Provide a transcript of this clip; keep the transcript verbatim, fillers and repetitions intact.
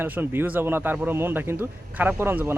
View যাবো না, তারপরে মনটা কিন্তু খারাপ করানো যাবো না।